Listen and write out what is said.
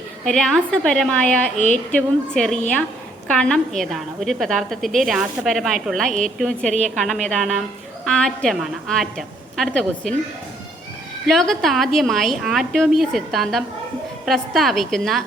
രാസപരമായ ഏറ്റവും ചെറിയ കണം ഏതാണ്? ഒരു പദാർത്ഥത്തിന്റെ രാസപരമായിട്ടുള്ള ഏറ്റവും ചെറിയ കണം ഏതാണ്? ആറ്റമാണ്, ആറ്റം. അടുത്ത ക്വസ്റ്റ്യൻ, ലോകത്താദ്യമായി ആറ്റോമിക സിദ്ധാന്തം പ്രസ്താവിക്കുന്ന